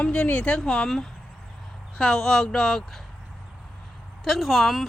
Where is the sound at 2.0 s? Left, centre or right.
Centre.